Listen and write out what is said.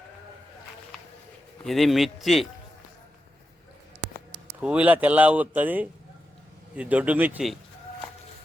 ఇది మిర్చి పువ్వు ఇలా తెల్లగా వస్తుంది. ఇది దొడ్డు మిర్చి.